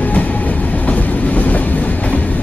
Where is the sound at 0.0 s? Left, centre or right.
Left.